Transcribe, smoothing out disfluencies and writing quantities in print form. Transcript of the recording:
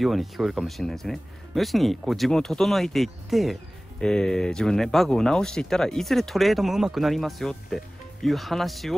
ように聞こえるかもしれないですね。要するに、こう自分を整えていって、自分のね、バグを直していったら、いずれトレードも上手くなりますよっていう話。